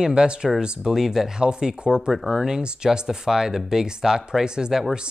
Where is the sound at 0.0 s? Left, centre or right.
Right.